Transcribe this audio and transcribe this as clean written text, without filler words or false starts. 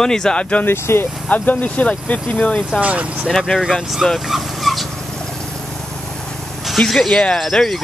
Funny is that I've done this shit like 50 million times and I've never gotten stuck. He's good. Yeah, there you go.